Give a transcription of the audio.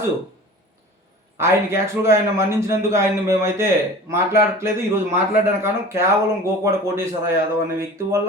ఆయనకి యాక్చువల్గా ఆయన మరణించినందుకు ఆయన్ని మేమైతే మాట్లాడట్లేదు. ఈరోజు మాట్లాడడానికి కారణం కేవలం గోకవాడ కోటేశ్వర యాదవ్ అనే వ్యక్తి వల్ల.